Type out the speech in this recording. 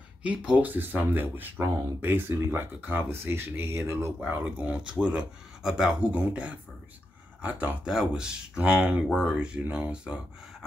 He posted something that was strong, basically like a conversation they had a little while ago on Twitter about who gonna die first. I thought that was strong words, you know, so.